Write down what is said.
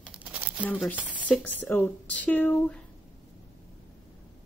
Number 602.